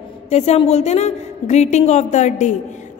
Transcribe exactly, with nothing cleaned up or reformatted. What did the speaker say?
जैसे हम बोलते हैं ना, greeting of the day.